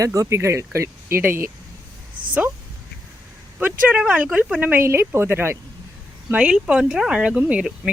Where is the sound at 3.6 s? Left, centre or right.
Centre.